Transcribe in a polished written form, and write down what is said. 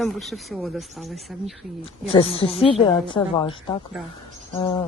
Больше всего досталось, а в них и Це сусіди, а це ваш, так? Да.